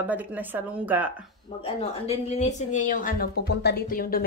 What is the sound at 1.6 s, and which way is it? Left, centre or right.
A woman's voice, left.